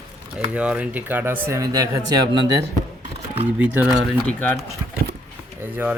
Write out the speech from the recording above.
এই যে warranty card আছে, আমি দেখাচ্ছি আপনাদের। এই যে ভিতরে ওয়ারেন্টি কার্ড, এই যে।